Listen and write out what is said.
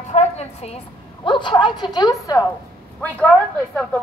Pregnancies will try to do so, regardless of the